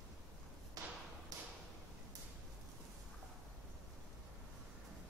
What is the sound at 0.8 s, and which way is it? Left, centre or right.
Tap, right.